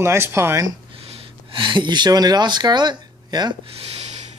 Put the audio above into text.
Nice pine. You showing it off, Scarlett? Yeah?